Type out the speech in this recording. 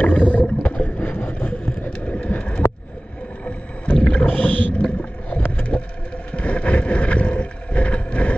(no speech)